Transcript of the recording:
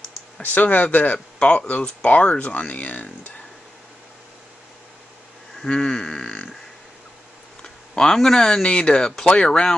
I still have those bars on the end. Well, I'm gonna need to play around.